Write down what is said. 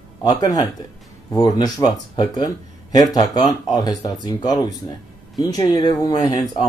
Ակնհայտ է, որ նշված ՀԿ-ն հերթական արհեստածին կառույցն է, ինչը երևում է հենց։